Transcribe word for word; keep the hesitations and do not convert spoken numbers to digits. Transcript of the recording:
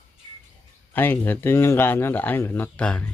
Ai người tôi nhưng ra nó đã ai người nó ta.